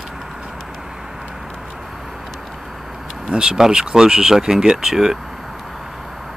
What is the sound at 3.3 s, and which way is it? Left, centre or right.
Speech, centre.